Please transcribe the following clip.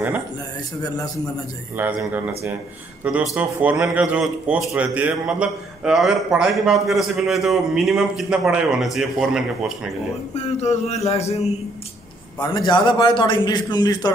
है ना, ऐसा लाजिम करना चाहिए, लाजिम करना चाहिए। तो दोस्तों फोरमैन का जो पोस्ट रहती है, मतलब अगर पढ़ाई की बात करें सिविल में तो मिनिमम कितना पढ़ाई होना चाहिए फोरमैन के पोस्ट में के लिए? तो उसमें लाजिम पढ़ना ज़्यादा पढ़े थोड़ा English to English थोड़ा।